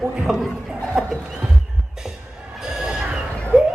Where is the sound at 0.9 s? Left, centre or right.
Centre.